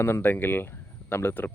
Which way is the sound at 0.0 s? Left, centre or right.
Left.